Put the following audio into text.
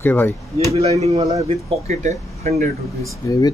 Okay भाई। ये भी लाइनिंग वाला है, विद पॉकेट है, 100 रुपीज़। ये विद।